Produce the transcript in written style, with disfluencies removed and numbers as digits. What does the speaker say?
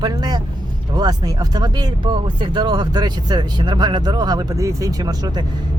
Пальне, власний автомобіль по цих дорогах. До речі, це ще нормальна дорога. Ви подивіться інші маршрути.